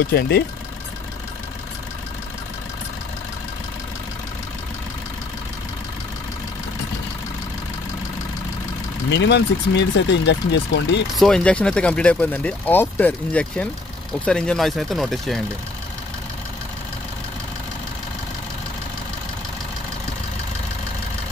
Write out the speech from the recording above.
చేయండి. Minimum 6 minutes అయితే injection చేసుకోండి. సో ఇంజెక్షన్ అయితే కంప్లీట్ అయిపోయిందండి. ఆఫ్టర్ ఇంజెక్షన్ ఒకసారి ఇంజన్ నాయిస్ అయితే నోటీస్ చేయండి.